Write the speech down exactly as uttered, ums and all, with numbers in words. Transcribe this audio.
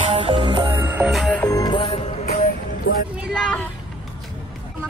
Mila.